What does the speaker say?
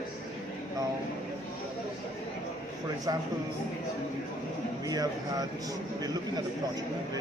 Now, for example, we're looking at a project.